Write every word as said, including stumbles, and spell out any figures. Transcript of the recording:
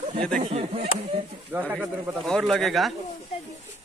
ये देखिए और लगेगा।